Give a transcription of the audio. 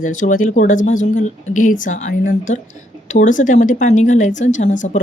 सुरुवातीला कोरडाच भाजून घ्यायचा आणि नंतर थोडंसं त्यामध्ये पाणी घालायचं आणि छान असा.